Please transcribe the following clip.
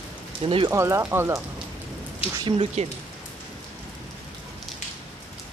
Il y en a eu un là, un là. Tu veux que je filme lequel?